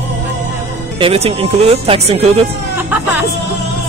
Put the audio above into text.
Everything included, tax included.